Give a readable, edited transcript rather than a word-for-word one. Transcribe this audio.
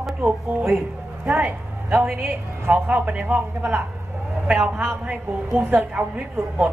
มาจูบกู เฮ้ย ใช่ แล้วทีนี้เขาเข้าไปในห้องใช่ปะล่ะ ไปเอาผ้ามาให้กู กูเสือกทำวิกหลุดบท